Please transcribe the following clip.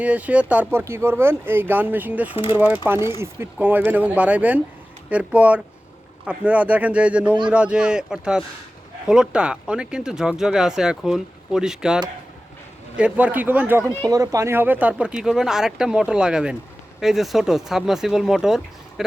এসে তারপর কি করবেন, এই গান মেশিন দিয়ে সুন্দরভাবে পানি স্পিড কমাইবেন এবং বাড়াইবেন। এরপর আপনারা দেখেন যে এই যে নোংরা যে অর্থাৎ ফ্লোরটা অনেক কিন্তু ঝকঝকে আছে এখন, পরিষ্কার। এরপর কি করবেন, যখন ফ্লোরে পানি হবে তারপর কি করবেন, আরেকটা মোটর লাগাবেন, এই যে ছোটো সাবমার্সিবল মোটর। এটা।